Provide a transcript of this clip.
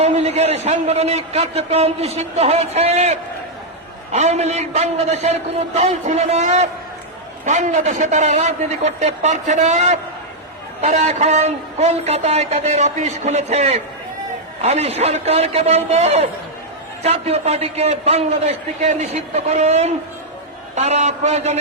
আওয়ামী লীগের সাংগঠনিক কার্যক্রম নিষিদ্ধ হয়েছে। আওয়ামী লীগ বাংলাদেশের কোন দল ছিল না, বাংলাদেশে তারা রাজনীতি করতে পারছে না, তারা এখন কলকাতায় তাদের অফিস খুলেছে। আমি সরকারকে বলবো, জাতীয় পার্টিকে বাংলাদেশ থেকে নিষিদ্ধ করুন। তারা প্রয়োজনে।